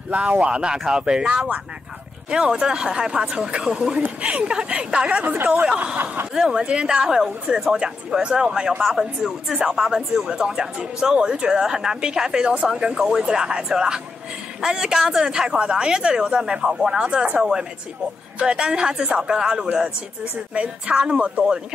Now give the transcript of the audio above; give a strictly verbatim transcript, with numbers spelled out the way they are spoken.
拉瓦纳咖啡。拉瓦纳咖啡。因为我真的很害怕抽狗位，打开不是狗位哦。只是我们今天大家会有五次的抽奖机会，所以我们有八分之五，至少八分之五的中奖几率，所以我就觉得很难避开非洲双跟狗位这两台车啦。但是刚刚真的太夸张，因为这里我真的没跑过，然后这个车我也没骑过，对，但是它至少跟阿鲁的骑姿是没差那么多的。你看。